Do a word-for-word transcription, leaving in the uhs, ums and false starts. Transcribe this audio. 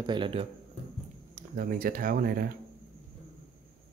Vậy là được. Giờ mình sẽ tháo cái này ra.